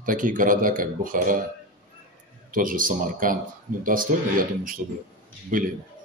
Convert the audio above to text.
Такие города, как Бухара, тот же Самарканд, ну, достойно, я думаю, чтобы были.